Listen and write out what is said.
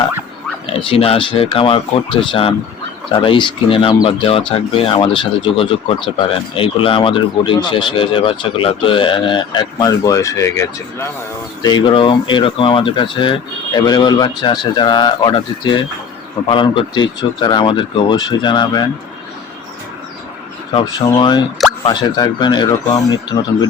চীনা হাঁসের খামার করতে চান তারা স্ক্রিনে নাম্বার দেওয়া থাকবে, আমাদের সাথে যোগাযোগ করতে পারেন। এইগুলো আমাদের বোর্ডিং শেষ হয়ে যায়, বাচ্চাগুলো তো 1 মাস বয়স হয়ে গেছে। তো এরকম আমাদের কাছে অ্যাভেলেবল বাচ্চা আছে। যারা অর্ডার দিতে পালন করতে ইচ্ছুক তারা আমাদেরকে অবশ্যই জানাবেন। সব সময় পাশে থাকবেন এরকম নিত্য নতুন।